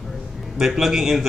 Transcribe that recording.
By plugging in